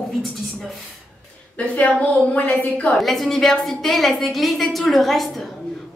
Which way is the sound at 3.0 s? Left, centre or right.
Centre.